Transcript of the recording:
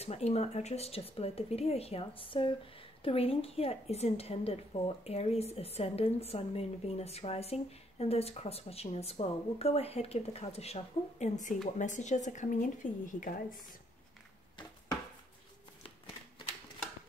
My email address just below the video here. So the reading here is intended for Aries, Ascendant, Sun, Moon, Venus, Rising, and those cross-watching as well. We'll go ahead, give the cards a shuffle, and see what messages are coming in for you here, guys.